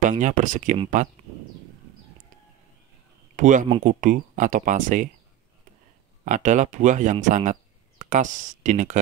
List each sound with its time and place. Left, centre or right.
0.0 s speech: right
3.3 s speech: right
6.2 s speech: right